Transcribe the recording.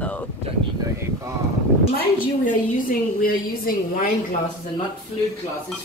Don't need no aircon. Mind you, we are using wine glasses and not flute glasses.